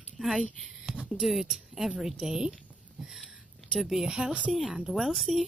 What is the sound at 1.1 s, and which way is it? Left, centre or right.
Speech, centre.